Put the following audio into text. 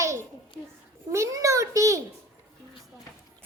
மின்னூட்டி.